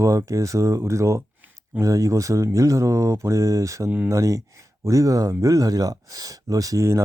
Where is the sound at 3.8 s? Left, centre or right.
Centre.